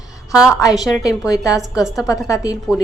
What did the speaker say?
हा Eicher tempo येताच गस्त पथकातील पोलीस.